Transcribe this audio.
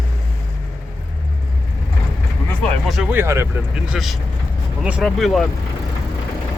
Ну, не знаю, може, вигоре, блін. Він же ж. Воно ж робило.